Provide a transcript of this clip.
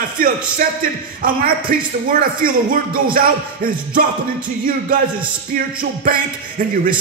I feel accepted. When I preach the word, I feel the word goes out and it's dropping into your guys' spiritual bank, and you receive.